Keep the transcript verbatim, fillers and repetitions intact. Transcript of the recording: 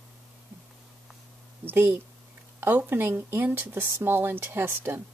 The opening into the small intestine.